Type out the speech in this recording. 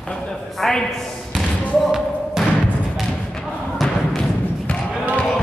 1.